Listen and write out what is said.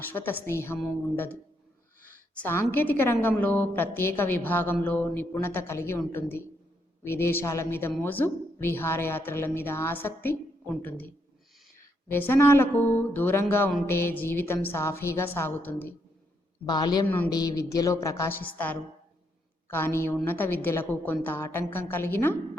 శాశ్వత స్నేహము ఉండదు. సాంకేతిక రంగంలో ప్రత్యేక విభాగంలో నిపుణత కలిగి ఉంటుంది. విదేశాల మీద మోజు, విహారయాత్రల మీద ఆసక్తి ఉంటుంది. వ్యసనాలకు దూరంగా ఉంటే జీవితం సాఫీగా సాగుతుంది. బాల్యం నుండి విద్యలో ప్రకాశిస్తారు. కానీ ఉన్నత విద్యలకు కొంత ఆటంకం కలిగినా.